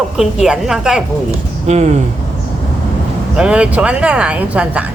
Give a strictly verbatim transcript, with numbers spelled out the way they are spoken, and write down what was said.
ขึ้นเขียนทางใกล้ปุ๋ย อืม ก็เลยชวนได้ไหนชวนสาร。